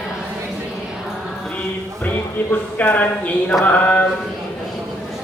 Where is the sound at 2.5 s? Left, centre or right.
Left.